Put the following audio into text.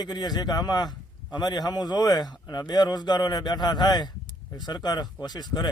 કરીએ છીએ કે આમાં અમારી સામું જોવે અને બે રોજગારોને બેઠા થાય એ સરકાર કોશિશ કરે.